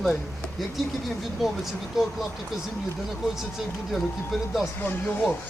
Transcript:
Як тільки він відмовиться від того клаптика землі, де знаходиться цей будинок, і передасть вам його.